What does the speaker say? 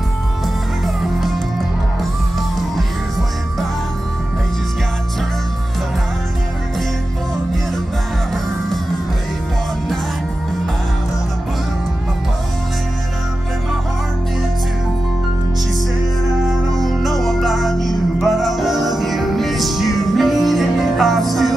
Years went by, pages got turned, but I never did forget about her. Late one night, out of the blue, my phone lit up and my heart did too. She said, I don't know about you, but I love you, miss you, mean it. I still.